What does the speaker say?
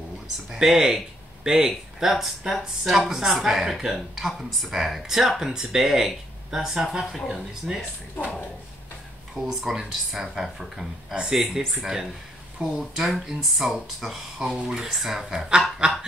It's a bag. Bag. Bag. That's South African. Tuppence a bag. Tuppence a bag. That's South African, isn't it? Paul's gone into South African accents. South African. Paul, don't insult the whole of South Africa.